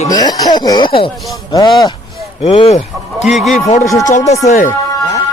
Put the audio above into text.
কি কি ফটোশুট চলতেছে?